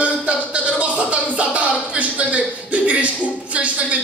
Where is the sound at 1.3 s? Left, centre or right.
Right.